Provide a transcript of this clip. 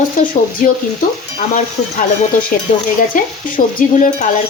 সমস্ত সবজিও কিন্তু আমার খুব ভালো মতো সেদ্ধ হয়ে গেছে। সবজিগুলোর কালার।